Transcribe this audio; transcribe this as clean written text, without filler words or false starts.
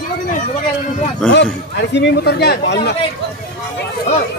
Alisin mo yung motor dyan. Oh.